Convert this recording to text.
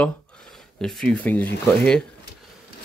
There's a few things you've got here.